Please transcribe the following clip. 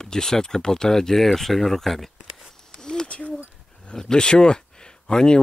десятка-полтора деревьев своими руками. Для чего? Для чего? Они